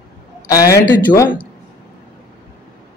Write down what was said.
and joy.